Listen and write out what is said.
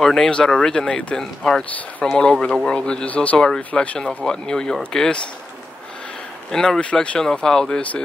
Or names that originate in parts from all over the world, which is also a reflection of what New York is, and a reflection of how this